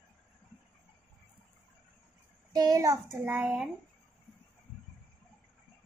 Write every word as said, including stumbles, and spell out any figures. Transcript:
Tail of the lion.